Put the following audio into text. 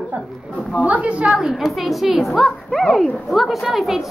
Look at Shelly and say cheese. Look. Hey. Look at Shelly, say